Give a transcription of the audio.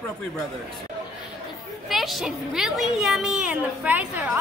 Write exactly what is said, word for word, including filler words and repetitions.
Bruffy Brothers. The fish is really yummy and the fries are